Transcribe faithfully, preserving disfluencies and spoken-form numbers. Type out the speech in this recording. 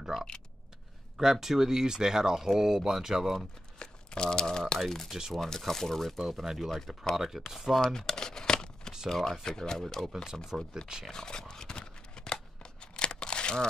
Drop. Grabbed two of these. They had a whole bunch of them. Uh, I just wanted a couple to rip open. I do like the product. It's fun. So I figured I would open some for the channel. All